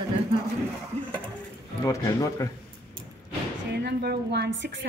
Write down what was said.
ꯂꯣꯠꯈ꯭ꯔꯦ, ꯂꯣꯠꯈ꯭ꯔꯦ꯫ ꯁꯦ, ꯅꯝꯕꯔ 1, 6꯫